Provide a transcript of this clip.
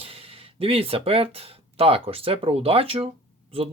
Дивіться, Перт також це про удачу. З